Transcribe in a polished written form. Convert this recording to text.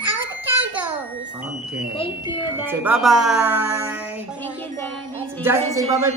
Out the candles. Okay. Thank you, Daddy. Say bye-bye. Thank you, Daddy. Justin, say bye-bye.